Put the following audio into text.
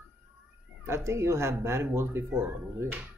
I think you have met him once before. 뭐지?